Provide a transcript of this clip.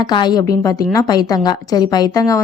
காய் அப்படின்னு பார்த்தீங்கன்னா பைத்தங்காய். சரி, பைத்தங்காய்.